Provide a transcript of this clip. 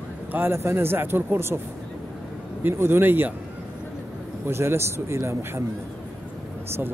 قال: فنزعت الكرسف من أذني وجلست إلى محمد صلى.